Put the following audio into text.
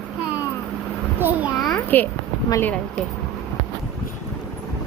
కే. మళ్ళీ రాయి కే.